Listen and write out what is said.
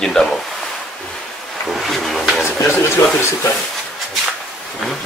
Jinda makko. Est-ce que.